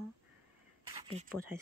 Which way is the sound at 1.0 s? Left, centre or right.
Centre.